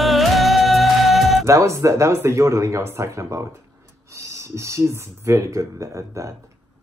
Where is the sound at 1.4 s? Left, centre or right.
Right.